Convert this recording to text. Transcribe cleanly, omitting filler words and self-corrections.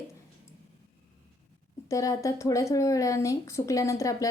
तर आता थोड्या थोड्या वेळाने सुकल्यानंतर आपल्याला.